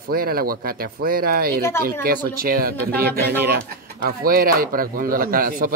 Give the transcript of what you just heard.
Afuera, el aguacate afuera, el queso cheddar tendría que venir afuera y para cuando la sopa.